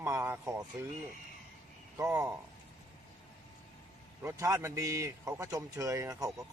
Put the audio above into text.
มาขอซื้อ ก็ รสชาติมันดีเขาก็ชมเชยนะเขาก็